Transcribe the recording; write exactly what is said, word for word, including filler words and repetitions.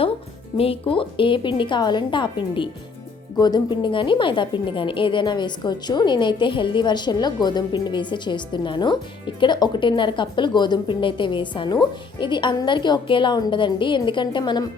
మీకు ఏ పిండి కావాలంటే ఆ పిండి, గోధుమ పిండి కానీ మైదా పిండి కానీ ఏదైనా వేసుకోవచ్చు. నేనైతే హెల్దీ వర్షన్లో గోధుమ పిండి వేసే చేస్తున్నాను. ఇక్కడ ఒకటిన్నర కప్పులు గోధుమ పిండి అయితే వేసాను. ఇది అందరికీ ఒకేలా ఉండదండి, ఎందుకంటే మనం